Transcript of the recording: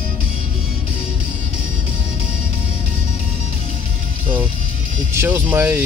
So it shows my